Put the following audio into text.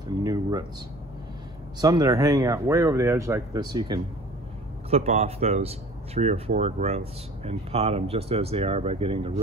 and new roots. Some that are hanging out way over the edge like this, you can clip off those 3 or 4 growths and pot them just as they are by getting the